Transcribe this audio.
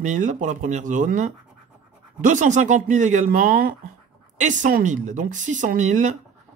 000 pour la première zone. 250 000 également. Et 100 000. Donc 600 000.